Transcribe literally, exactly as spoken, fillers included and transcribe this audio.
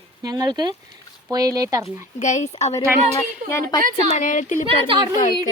ഞങ്ങൾക്ക് പുഴയിലേക്ക് ഇറങ്ങാൻ. ഗൈസ്, അവര് ഞാൻ പച്ച മലയാളത്തിൽ പറഞ്ഞു.